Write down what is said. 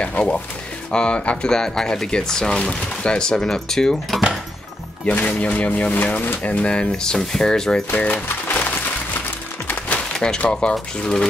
Yeah, oh well. After that, I had to get some Diet 7-Up too. Yum, yum, yum, yum, yum, yum. And then some pears right there. Ranch cauliflower, which is really, really